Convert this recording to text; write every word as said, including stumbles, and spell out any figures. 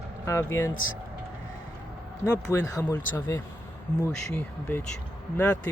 A więc no płyn hamulcowy musi być natychmiast.